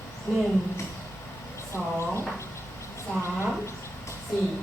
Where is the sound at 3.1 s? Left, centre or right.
Centre.